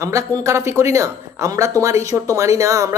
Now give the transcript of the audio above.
আমরা কোন কারাফি করি না, আমরা তোমার এই শর্ত মানি না, আমরা।